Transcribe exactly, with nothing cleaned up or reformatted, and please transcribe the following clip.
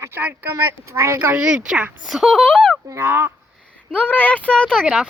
Początku twojego życia. Co? No. Dobra, ja chcę autograf.